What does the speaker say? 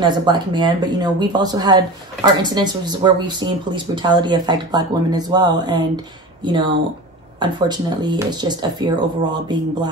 As a Black man, but you know, we've also had our incidents where we've seen police brutality affect Black women as well. And, you know, unfortunately, it's just a fear overall being Black.